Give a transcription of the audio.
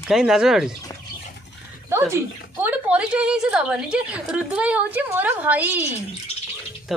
କାହିଁ ଲାଜ ମାଡୁଛି? ଦଉଛି କୋଉଠି ପରିଚୟ ହେଇ ସେ ଦବନି ଯେ ରୁଦୁ ଭାଇ ହଉଛି ମୋର ଭାଇ।